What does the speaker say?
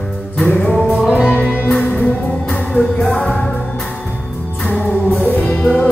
Take a wander through the garden to wake the.